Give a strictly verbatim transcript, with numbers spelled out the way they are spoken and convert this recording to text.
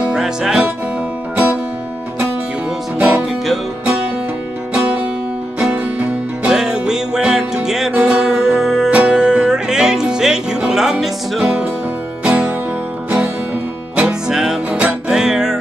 Cries out, it wasn't long ago that we were together, and you said you love me so. Oh, somewhere right there.